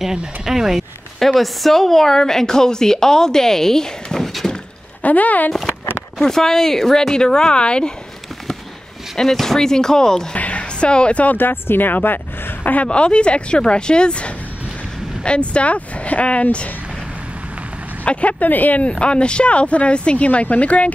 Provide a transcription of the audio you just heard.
And anyway, it was so warm and cozy all day. And then we're finally ready to ride and it's freezing cold. So it's all dusty now, but I have all these extra brushes and stuff, and I kept them in on the shelf, and I was thinking, like, when the grandkids